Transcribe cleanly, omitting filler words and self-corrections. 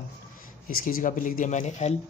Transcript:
इसकी जगह पे लिख दिया मैंने L।